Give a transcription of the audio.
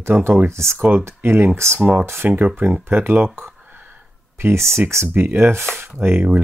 Don't know, it is called Eelink Smart Fingerprint Padlock P6BF. I will